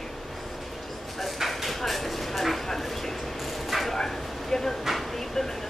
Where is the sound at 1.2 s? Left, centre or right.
Centre.